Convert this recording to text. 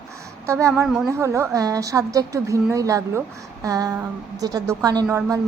তবে আমার মনে হলো স্বাদটা একটু ভিন্নই লাগলো, যেটা দোকানে নর্মাল।